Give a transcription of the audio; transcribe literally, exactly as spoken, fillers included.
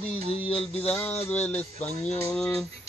Y olvidado el español.